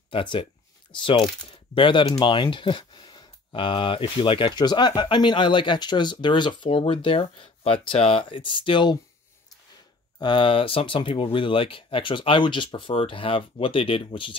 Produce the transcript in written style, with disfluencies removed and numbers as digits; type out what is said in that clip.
That's it. So bear that in mind if you like extras. I mean, I like extras. There is a foreword there, but it's still... Some people really like extras. I would just prefer to have what they did, which is